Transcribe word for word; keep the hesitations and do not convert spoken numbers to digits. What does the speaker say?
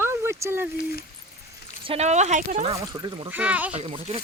Boat চালাবে। সোনা বাবা, হাই করো। না, আমার শরীর মোটা মোটা।